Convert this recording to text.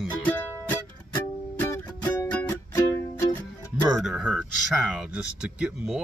Murder her child just to get more.